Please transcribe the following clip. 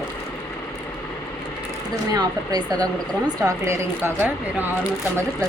இதுவுமே ஆஃபர் ப்ரைஸாக தான் கொடுக்குறோம். ஸ்டாக் கிளியரிங்காக வெறும் 650 ப்ளஸ்.